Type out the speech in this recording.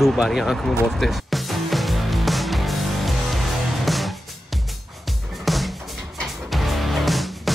धूप आ रही है आंख में बहुत तेज।